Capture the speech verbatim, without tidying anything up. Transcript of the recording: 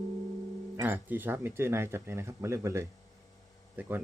อ่า G sharp major ไนน์จับยังไงนะครับ มาเริ่มกันเลย แต่ก่อน